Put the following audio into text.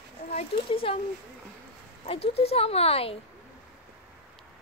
Hij doet iets aan mij.